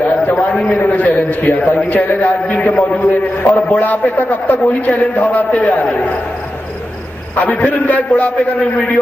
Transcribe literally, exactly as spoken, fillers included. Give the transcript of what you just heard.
जवानी में इन्होंने चैलेंज किया था, ये चैलेंज आज भी इनके मौजूद है और बुढ़ापे तक अब तक वही चैलेंज दोहराते हुए आ रहे हैं। अभी फिर इनका एक बुढ़ापे का न्यू वीडियो।